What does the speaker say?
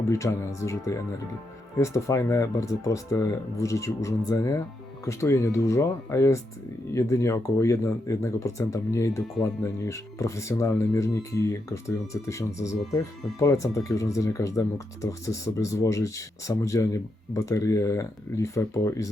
Obliczania zużytej energii. Jest to fajne, bardzo proste w użyciu urządzenie. Kosztuje niedużo, a jest jedynie około 1% mniej dokładne niż profesjonalne mierniki kosztujące tysiące złotych. Polecam takie urządzenie każdemu, kto chce sobie złożyć samodzielnie baterię LiFePO i